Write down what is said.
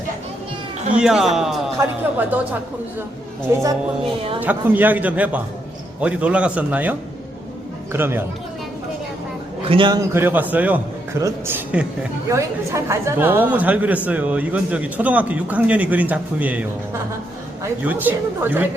이야. 좀 가르쳐봐, 너 작품 좀. 제 작품이에요. 작품 이야기 좀 해봐. 어디 놀러 갔었나요? 그러면 그냥 그려봤어요. 그렇지. 여행도 잘 가잖아. 너무 잘 그렸어요. 이건 저기 초등학교 6학년이 그린 작품이에요. 아니, 평소에는 더 잘.